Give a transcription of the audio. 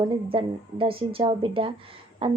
దర్శించావు బిడ్డ.